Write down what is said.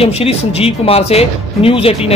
श्री संजीव कुमार से न्यूज़ 18।